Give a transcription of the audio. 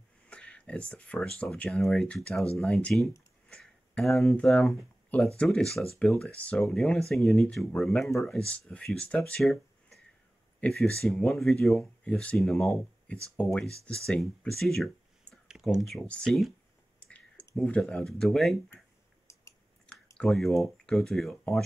It's the 1st of January 2019. And let's do this, let's build this. So the only thing you need to remember is a few steps here. If you've seen one video, you've seen them all. It's always the same procedure. Control C, move that out of the way. Go to your Arch.